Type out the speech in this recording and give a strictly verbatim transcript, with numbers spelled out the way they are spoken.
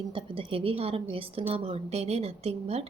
ఇంత పెద్ద హెవీ హారం వేస్తున్నాము అంటేనే నథింగ్ బట్.